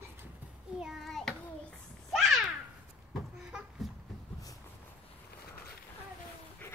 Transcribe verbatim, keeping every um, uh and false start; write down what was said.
よいしょ。